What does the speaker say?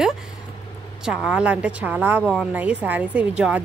చాలా అంటే చాలా బాగున్నాయి శారీస్. ఇవి.